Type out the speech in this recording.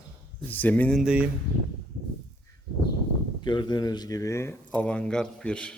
Zeminindeyim. Gördüğünüz gibi avantgard bir